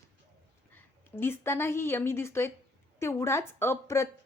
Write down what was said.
दिसतानाही yummy दिसतोय, तेवढाच.